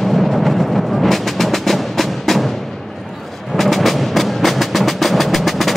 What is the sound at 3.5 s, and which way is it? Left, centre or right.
Music, centre.